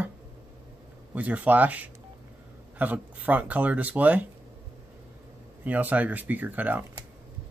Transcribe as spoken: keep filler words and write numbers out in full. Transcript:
With your flash, have a front color display, and you also have your speaker cut out.